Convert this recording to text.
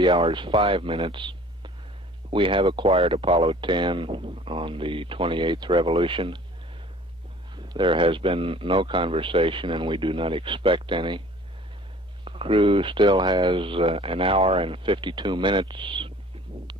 Hours 5 minutes. We have acquired Apollo 10 on the 28th revolution. There has been no conversation, and we do not expect any. Crew still has an hour and 52 minutes.